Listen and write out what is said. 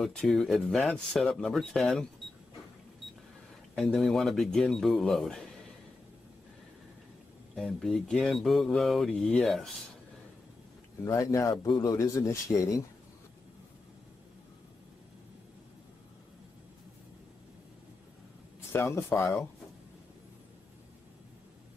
To advanced setup number 10, and then we want to begin bootload. And begin bootload, yes. And right now our bootload is initiating. Found the file.